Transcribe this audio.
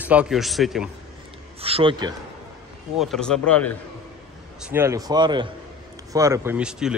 Сталкиваешься с этим в шоке. Вот, разобрали, сняли фары, фары поместили.